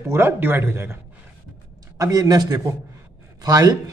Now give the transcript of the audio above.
पूरा डिवाइड हो जाएगा। अब ये नेक्स्ट देखो 5।